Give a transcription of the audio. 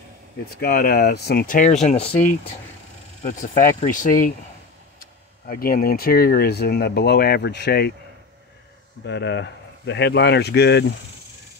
It's got some tears in the seat, but it's a factory seat. Again, the interior is in the below average shape, but the headliner's good.